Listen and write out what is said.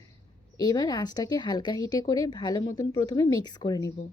এবার আঁচটাকে হালকা হিটে করে ভালো মতন প্রথমে মিক্স করে নেব।